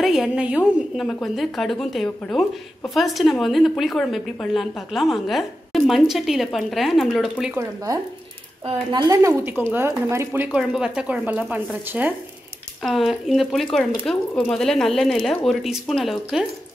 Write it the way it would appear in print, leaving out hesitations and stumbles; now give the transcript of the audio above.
எண்ணெயும் நமக்கு வந்து கடுகும் தேவைப்படும். இப்போ ஃபர்ஸ்ட்டு நம்ம வந்து இந்த புளிக்குழம்பு எப்படி பண்ணலான்னு பார்க்கலாம் வாங்க. மண்சட்டியில் பண்ணுறேன் நம்மளோட புளிக்குழம்பை. நல்லெண்ணெய் ஊற்றிக்கோங்க. இந்த மாதிரி புளிக்குழம்பு வத்த குழம்பெல்லாம் பண்ணுறச்ச இந்த புளிக்குழம்புக்கு முதல்ல நல்லெண்ணெயில் ஒரு டீஸ்பூன் அளவுக்கு.